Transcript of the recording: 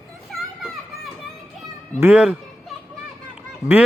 1. 1.